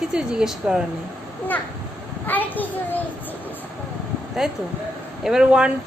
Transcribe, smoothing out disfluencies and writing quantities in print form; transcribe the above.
কিছু জিজ্ঞেস করনি? না, আর কিছু জিজ্ঞেস করনি। তাই তো? এবার 1।